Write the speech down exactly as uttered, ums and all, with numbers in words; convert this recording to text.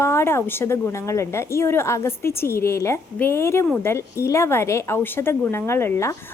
ഒരുപാട് ഔഷധ ഗുണങ്ങളുണ്ട്. ഈ ഒരു അഗസ്തി ചീരയിൽ വേര് മുതൽ ഇല വരെ ഔഷധ ഗുണങ്ങളുള്ള.